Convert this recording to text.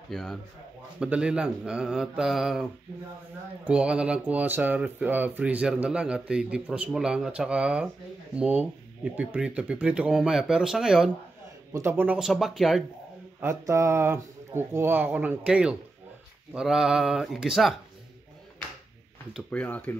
Yan. Madali lang. At kuha ka na lang kuha sa freezer na lang at i-defrost mo lang at saka mo ipiprito. Piprito ko mamaya. Pero sa ngayon, punta muna ako sa backyard at kukuha ako ng kale para igisa. Ito po yung aking